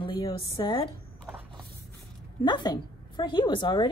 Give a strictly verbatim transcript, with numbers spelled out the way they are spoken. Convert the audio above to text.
Leo said. Nothing, for he was already.